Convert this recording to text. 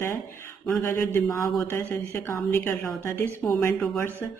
है, उनका जो दिमाग होता है सही से काम नहीं कर रहा होता। This movement towards.